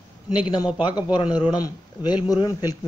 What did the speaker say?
இன்றைக்கி நம்ம பார்க்க போகிற நிறுவனம் வேல்முருகன் ஹெல்த்.